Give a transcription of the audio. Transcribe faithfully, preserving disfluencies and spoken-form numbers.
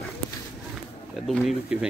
Até domingo que vem.